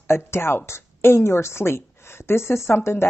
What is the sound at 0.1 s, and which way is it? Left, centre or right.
Speech, left.